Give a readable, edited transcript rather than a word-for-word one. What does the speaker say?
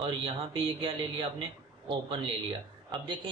और यहाँ पे ये क्या ले लिया आपने, ओपन ले लिया। अब देखें।